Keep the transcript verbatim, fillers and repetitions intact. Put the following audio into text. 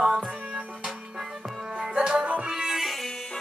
C'est accompli.